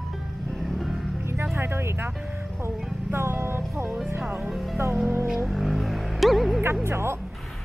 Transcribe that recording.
然之後睇到而家好多鋪頭都吉咗。